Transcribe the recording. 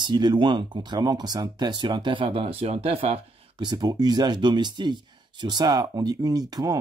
S'il est loin, contrairement quand c'est sur un tefar, que c'est pour usage domestique, sur ça, on dit uniquement.